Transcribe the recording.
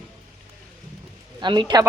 આ મીઠા.